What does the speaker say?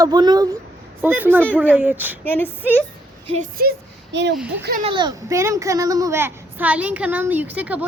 Abone olsunlar, Size bir şey diyeceğim. buraya geç. Yani siz yani bu kanalı, benim kanalımı ve Salih'in kanalını yüksek abone